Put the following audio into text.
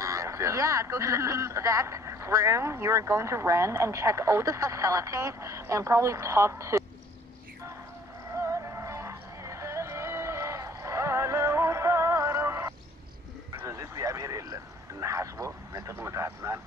Yeah, go to the exact room you're going to rent and check all the facilities and probably talk to. እዚ እግዚኣብሔር የለን እንሓስቦ ንጥቕምታትናን።